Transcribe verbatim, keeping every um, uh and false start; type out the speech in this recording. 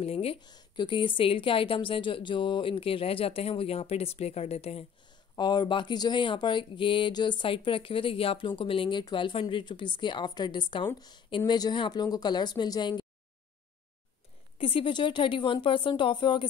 मिलेंगे, क्योंकि ये सेल के आइटम्स हैं जो जो इनके रह जाते हैं वो यहाँ पे डिस्प्ले कर देते हैं। और बाकी जो है यहाँ पर ये जो साइड पर रखे हुए थे ये आप लोगों को मिलेंगे twelve hundred rupees के आफ्टर डिस्काउंट। इनमें जो है आप लोगों को कलर्स मिल जाएंगे। किसी पे जो है thirty one percent of है और।